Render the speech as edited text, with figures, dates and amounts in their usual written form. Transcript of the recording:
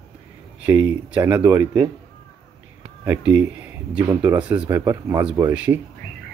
সেই চায়না দুয়ারিতে একটি জীবন্ত রাসেলস ভাইপার মাঝবয়সী।